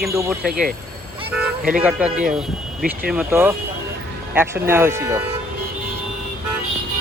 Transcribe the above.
কিন্তু উপর থেকে হেলিকপ্টার দিয়ে বৃষ্টির মতো অ্যাকশন নেওয়া হয়েছিল।